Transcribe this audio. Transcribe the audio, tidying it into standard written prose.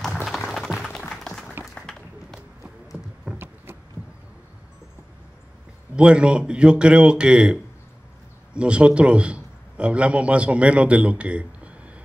Bueno, yo creo que nosotros hablamos más o menos de lo que